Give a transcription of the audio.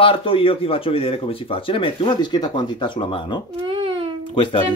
Parto io, ti faccio vedere come si fa. Ce ne metti una discreta quantità sulla mano. Questa.